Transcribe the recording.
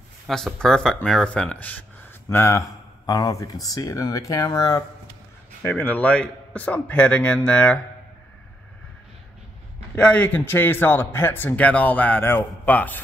That's a perfect mirror finish. Now, I don't know if you can see it in the camera, maybe in the light. There's some pitting in there. Yeah, you can chase all the pits and get all that out, but